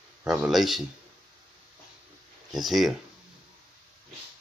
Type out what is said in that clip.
Revelation is here.